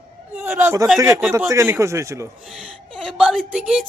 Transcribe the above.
কোথার থেকে নিখোঁজ হয়েছিল? বাড়ির থেকেই।